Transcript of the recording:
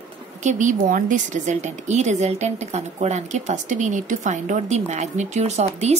Okay, we want this resultant. ఈ resultant కనుక్కోవడానికి first we need to find out the magnitudes of these.